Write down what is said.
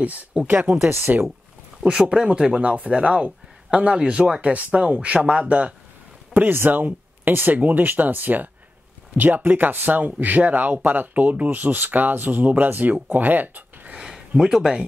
O que aconteceu? O Supremo Tribunal Federal analisou a questão chamada prisão em segunda instância, de aplicação geral para todos os casos no Brasil, correto? Muito bem.